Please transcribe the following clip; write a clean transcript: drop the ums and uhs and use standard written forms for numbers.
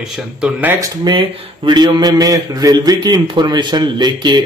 तो नेक्स्ट में वीडियो में मैं रेलवे की इंफॉर्मेशन लेके।